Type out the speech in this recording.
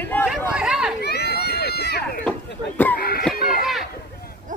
Get my hat! Get my hat!